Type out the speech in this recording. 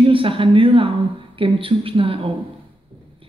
Skikkelser har nedarvet gennem tusinder af år.